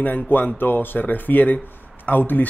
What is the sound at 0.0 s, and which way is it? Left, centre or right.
A man's voice, left.